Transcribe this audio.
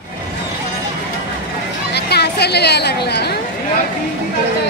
आता हसायला यायला लागला.